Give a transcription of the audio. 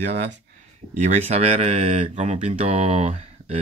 Y vais a ver cómo pinto.